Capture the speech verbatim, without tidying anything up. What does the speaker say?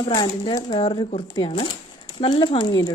ബ്രാൻഡിന്റെ വേറൊരു കുർത്തിയാണ്. നല്ല ഭംഗിയുണ്ട്.